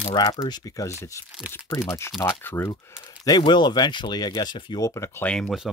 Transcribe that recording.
the wrappers because it's pretty much not true. They will eventually, I guess, if you open a claim with them.